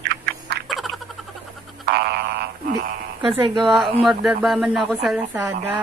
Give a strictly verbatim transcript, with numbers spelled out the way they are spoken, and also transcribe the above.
Di- Kasi gawa, umorder ba man ako sa Lazada.